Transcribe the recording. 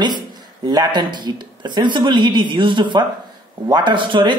Is latent heat. The sensible heat is used for water storage.